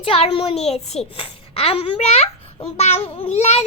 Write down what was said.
জন্ম নিয়েছি। আমরা বাংলা।